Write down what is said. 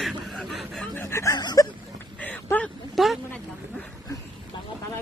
Pak, pak.